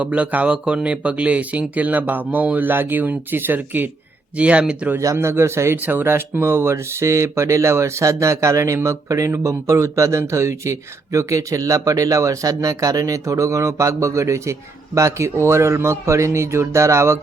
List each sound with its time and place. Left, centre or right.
0.0 s speech: centre
5.1 s speech: right